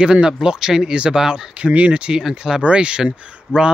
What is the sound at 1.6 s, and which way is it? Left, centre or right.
Speech, right.